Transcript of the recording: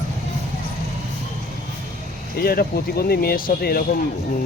এই যে একটা প্রতিবন্ধী মেয়ের সাথে এরকম।